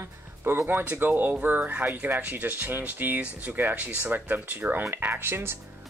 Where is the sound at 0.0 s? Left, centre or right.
Right.